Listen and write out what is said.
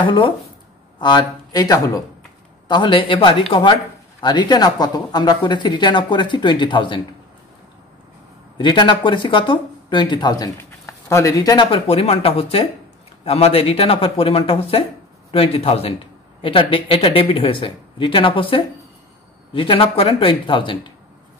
হলো আর এইটা হলো। তাহলে এবার recovered R written of কত আমরা করেছি? রিটার্ন অফ করেছি 20,000। রিটার্ন অফ করেছি কত? 20,000। তাহলে রিটার্ন অফের পরিমাণটা হচ্ছে, আমাদের রিটার্ন অফের পরিমাণটা হচ্ছে 20,000। এটা ডেবিট হয়েছে, রিটার্ন অফ হচ্ছে, রিটার্ন অফ করেন 20,000।